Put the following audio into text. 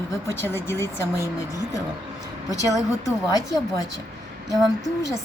Ви почали ділитися моїми відео, почали готувати, я бачу. Я вам дуже